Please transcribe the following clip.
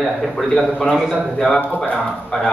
De hacer políticas económicas desde abajo para